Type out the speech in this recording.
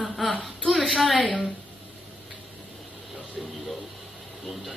Tu my szaleją.